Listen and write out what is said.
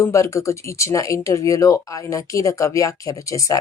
బ్లూంబర్గ్కు ఇచ్చిన ఇంటర్వ్యూలో ఆయన కీలక వ్యాఖ్యలు చేశారు.